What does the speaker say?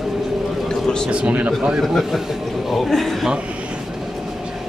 Jesmo li na pravi put? A?